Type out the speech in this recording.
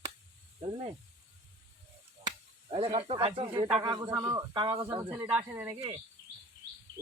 বুঝলি? আজকে সেই টাকা গোছানো ছেলেটা আসেনি নাকি?